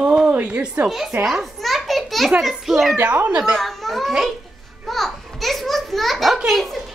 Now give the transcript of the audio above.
Oh, you're so fast. You got to slow down a bit. Okay. Mom, this was not Okay.